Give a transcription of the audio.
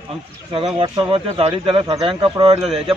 सगळें वॉट्सॅपाचेर धाडीत जाल्यार सगळ्यांक प्रोवायड जाता. हेच्या.